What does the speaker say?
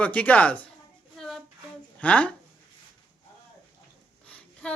কি কাজ? খারাপ কাজ। হ্যাঁ?